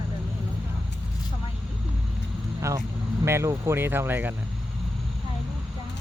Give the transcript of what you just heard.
เอาแม่ลูกคู่นี้ทำอะไรกันนะ ถ่ายรูปจ้า